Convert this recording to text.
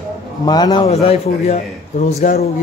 माना वज़ाइफ हो गया, रोज़गार हो गया।